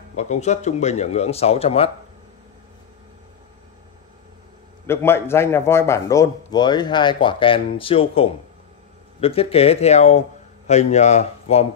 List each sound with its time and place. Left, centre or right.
0.1 s speech: left
4.8 s a man's voice: centre; by 11.6 s left